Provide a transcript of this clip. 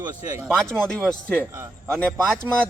પાંચમો દિવસ છે. અને પાંચમા